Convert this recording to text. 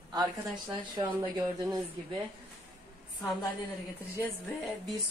Arkadaşlar şu anda gördüğünüz gibi sandalyeleri getireceğiz ve bir